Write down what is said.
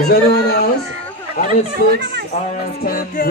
Is anyone else? I need 6 or 10.